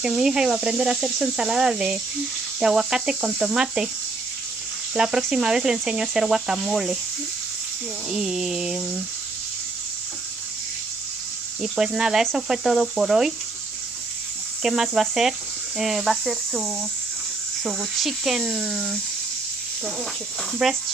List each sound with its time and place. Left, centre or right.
0.0 s speech: centre
4.9 s speech: centre
8.1 s speech: centre
11.6 s speech: centre
14.6 s speech: centre
17.9 s speech: centre
20.6 s speech: centre